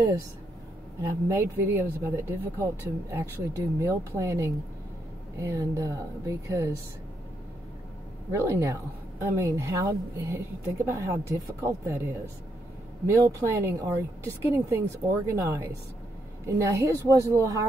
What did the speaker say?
Is, and I've made videos about it, difficult to actually do meal planning, and because really now, I mean, how, think about how difficult that is. Meal planning or just getting things organized. And now his was a little higher.